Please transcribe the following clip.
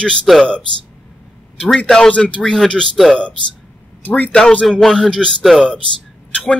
Stubs, 3,300 stubs, 3,100 stubs,